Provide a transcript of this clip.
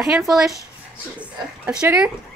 A handful-ish of sugar.